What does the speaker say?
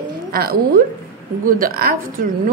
أقول good afternoon.